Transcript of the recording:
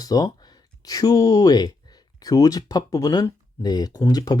Q의 교집합 부분은 네, 공집합.